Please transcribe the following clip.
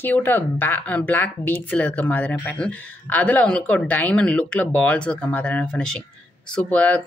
க்யூட்டாக பிளாக் பீட்ஸில் இருக்க மாதிரியான பேட்டர்ன். அதில் உங்களுக்கு ஒரு டைமண்ட் லுக்கில் பால்ஸ் இருக்க மாதிரியான ஃபினிஷிங் சூப்பராக.